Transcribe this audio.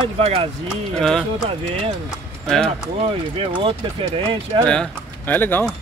Devagarzinho, a pessoa tá vendo. Vê uma coisa, vê outra diferente. É legal.